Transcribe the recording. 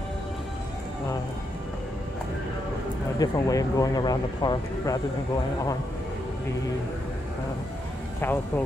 A different way of going around the park rather than going on the Calico